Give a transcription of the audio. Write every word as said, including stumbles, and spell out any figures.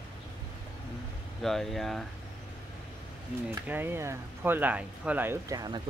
Rồi à, cái phôi lại phôi lại ướp trà này.